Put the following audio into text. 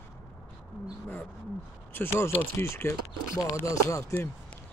3-4 سال پیش که با آدرس رفتیم.